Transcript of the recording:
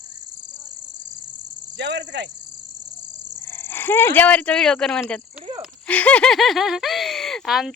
जेवायचं काय? ज्वारीचा व्हिडिओ कर म्हणतात. आमच्या.